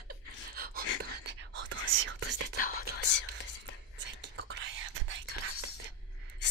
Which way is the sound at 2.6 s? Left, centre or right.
Left.